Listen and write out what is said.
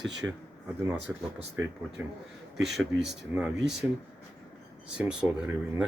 11 лопастей, потім 1200 на 8, 700 гривень на.